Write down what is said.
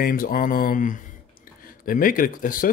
Games on them. They make it accessible.